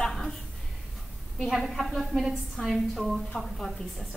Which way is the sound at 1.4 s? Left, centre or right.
Centre.